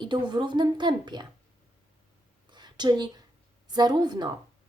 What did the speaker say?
Idą w równym tempie. Czyli zarówno